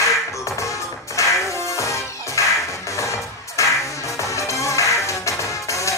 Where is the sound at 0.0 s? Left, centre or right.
Left.